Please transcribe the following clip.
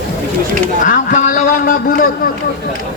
Ang pangalawang nabunot.